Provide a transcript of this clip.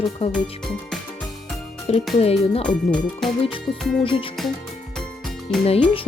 Рукавичку. Приклею на одну рукавичку смужечку і на іншу.